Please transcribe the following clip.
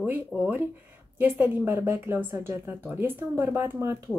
Ori este din berbec leu săgetător. Este un bărbat matur.